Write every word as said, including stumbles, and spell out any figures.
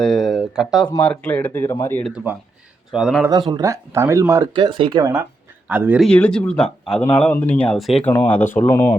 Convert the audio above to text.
Cut off மார்க்கில் எடுத்துக்கிற மாதிரி எடுத்துப்பாங்க. ஸோ அதனால தான் சொல்கிறேன், தமிழ் மார்க்கை சேர்க்க வேணாம். அது வெறும் எலிஜிபிள் தான். அதனால வந்து நீங்கள் அதை சேர்க்கணும், அதை சொல்லணும்.